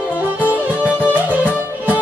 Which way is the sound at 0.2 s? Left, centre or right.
Centre.